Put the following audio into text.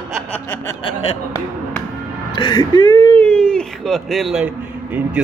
Hijo de la...